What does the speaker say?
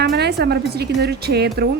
രാമനായി സമർപ്പിച്ചിരിക്കുന്ന ഒരു ക്ഷേത്രവും.